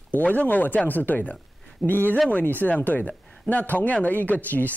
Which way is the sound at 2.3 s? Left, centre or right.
Left.